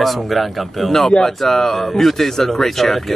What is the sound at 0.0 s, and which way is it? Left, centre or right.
Speech, centre.